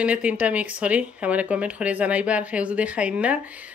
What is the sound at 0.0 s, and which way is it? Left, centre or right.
Speech, centre.